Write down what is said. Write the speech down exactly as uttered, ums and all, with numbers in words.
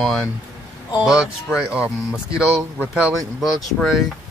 On bug spray or mosquito repellent bug spray.